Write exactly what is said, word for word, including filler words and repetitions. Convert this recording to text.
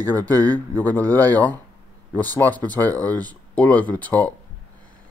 You're gonna do, you're gonna layer your sliced potatoes all over the top.